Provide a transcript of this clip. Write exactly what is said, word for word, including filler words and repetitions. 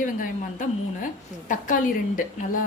வெங்காயமாக இருந்தால் மூணு, தக்காளி ரெண்டு நல்லா.